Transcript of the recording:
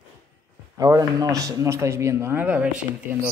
Ahora no estáis viendo nada, a ver si enciendo.